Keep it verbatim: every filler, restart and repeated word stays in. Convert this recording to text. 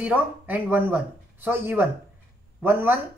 Zero and one one. So even one one.